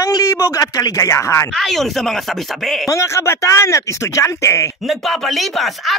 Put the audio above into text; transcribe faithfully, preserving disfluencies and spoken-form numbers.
Ng libog at kaligayahan. Ayon sa mga sabi-sabi, mga kabataan at estudyante, nagpapalipas.